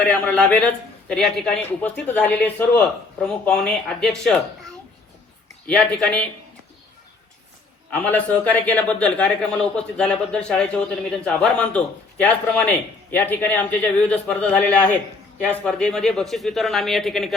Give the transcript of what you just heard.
आम्हाला लाभेलच. तर या ठिकाणी उपस्थित झालेले सर्व प्रमुख पाहुणे, अध्यक्ष, या ठिकाणी आम्हाला सहकार्य केल्याबद्दल, कार्यक्रमाला उपस्थित झाल्याबद्दल शाळेच्या वतीने मी त्यांचा आभार मानतो. त्याचप्रमाणे या ठिकाणी आमच्या ज्या विविध स्पर्धा झालेल्या आहेत, त्या स्पर्धेमध्ये बक्षीस वितरण आम्ही या ठिकाणी.